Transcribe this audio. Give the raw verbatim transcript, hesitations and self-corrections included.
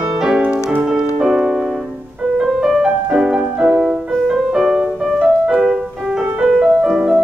(no speech)